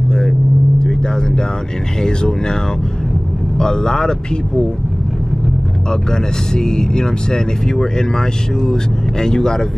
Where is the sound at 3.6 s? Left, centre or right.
Left.